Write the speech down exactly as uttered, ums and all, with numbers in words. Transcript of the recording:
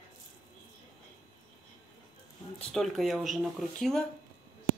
Столько я уже накрутила.